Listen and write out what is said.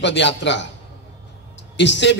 पदयात्रा इससे।